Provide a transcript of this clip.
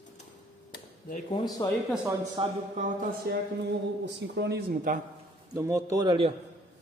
Daí com isso aí, pessoal, a gente sabe que o carro tá certo no sincronismo, tá? Do motor ali, ó.